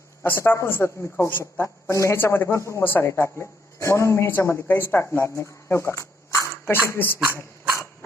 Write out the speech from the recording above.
असं टाकून सुद्धा तुम्ही खाऊ शकता, पण मी ह्याच्यामध्ये भरपूर मसाले टाकले म्हणून मी ह्याच्यामध्ये काहीच टाकणार नाही. हो का, कसे क्रिस्पी झाले.